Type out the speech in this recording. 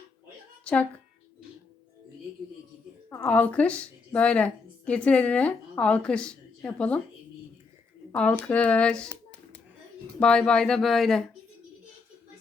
Çak. Alkış. Böyle. Getir elini. Alkış yapalım. Alkış. Bay bay da böyle.